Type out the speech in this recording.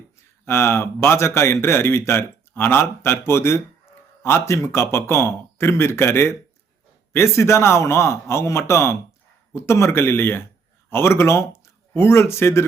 பாஜக என்று அறிவித்தார். ஆனால் தற்போது அதிமுக பக்கம் திரும்பி இருக்காரு. பேசிதானே ஆகணும், அவங்க மட்டும் உத்தமர்கள் இல்லையே, அவர்களும் ஊழல் செய்திருக்க.